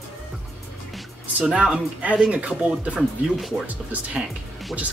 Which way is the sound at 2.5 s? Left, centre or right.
Right.